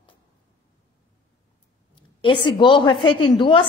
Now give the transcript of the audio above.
Esse gorro é feito em duas